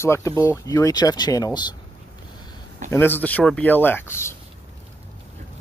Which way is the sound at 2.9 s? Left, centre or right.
Centre.